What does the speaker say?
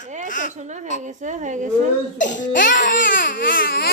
এই তো সোনা হয়ে গেছে, হয়ে গেছে।